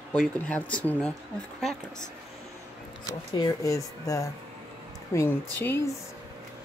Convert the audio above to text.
Or you can have tuna with crackers. So here is the cream cheese.